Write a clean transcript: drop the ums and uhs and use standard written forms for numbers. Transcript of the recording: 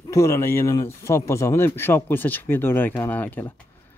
To'ralar yelini soppa sop bunday ushlab qo'ysa chiqib ketaverar ekan, akalar.